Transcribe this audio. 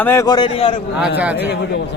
করে নিয়ে আর। আচ্ছা।